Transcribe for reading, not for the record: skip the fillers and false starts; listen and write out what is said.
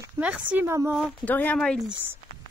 Merci maman. De rien Maëlys.